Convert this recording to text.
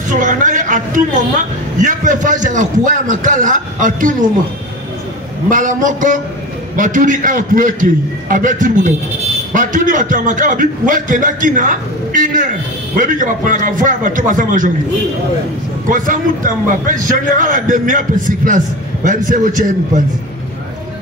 Solaka na ye à tout moment, ye mpe fazaka courant ya Makala à tout moment. Mbala moko batuni heure courant ekei, abeti monoko. Batuni bato ya Makala bi courant ekendaki na une heure. Oyebi ke baponaka voix ya bato baza majorité. Kosa Mutamba mpe général ademia mpe sur place, bayebisi ye botia ye mopanzi.